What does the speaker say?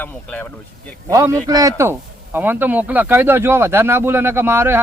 મોકલાય ડોશી. હો મોકલે તો અમન તો મોકલે, કહી દો જો વધારે ના બોલે ને કે મારે.